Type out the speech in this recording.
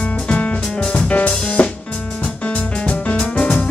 (no speech)